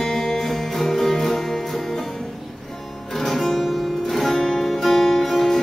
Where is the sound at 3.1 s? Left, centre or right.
Centre.